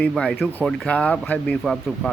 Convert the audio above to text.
ปีใหม่ทุกคนครับ ให้มีความสุขความ